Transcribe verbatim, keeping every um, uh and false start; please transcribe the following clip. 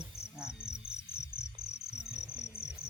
อ่ะ